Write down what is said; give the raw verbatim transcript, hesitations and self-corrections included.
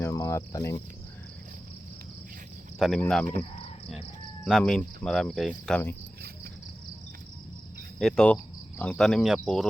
Yung mga tanim. Tanim namin. Yan. Namin, marami kayo kami. Ito, ang tanim niya puro.